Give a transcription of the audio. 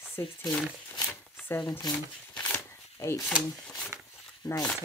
16, 17, 18, 19.